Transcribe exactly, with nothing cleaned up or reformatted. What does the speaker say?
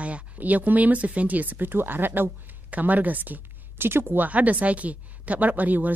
Ya kuma yi musu fenti da su fito a raɗau kamar gaske, ciki kuwa har da sake taɓarɓarewar.